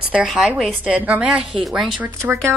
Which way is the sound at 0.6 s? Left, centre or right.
Centre.